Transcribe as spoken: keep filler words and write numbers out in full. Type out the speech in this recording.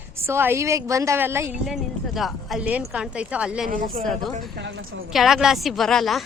So ಹೈವೇಗೆ ಬಂದವೆಲ್ಲ ಇಲ್ಲೇ ನಿಲ್ಸೋದು. ಅಲ್ಲೇನು ಕಾಣ್ತೈತೋ ಅಲ್ಲೇ ನಿಲ್ಸೋದು, ಕೆಳಗ್ಲಾಸಿ ಬರಲ್ಲ.